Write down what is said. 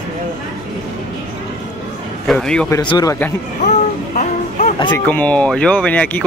Amigos, pero súper bacán. Así como yo venía aquí.